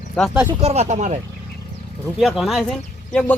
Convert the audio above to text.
રસ્તા શું કરવા તમારે? રૂપિયા ઘણા છે ને એક.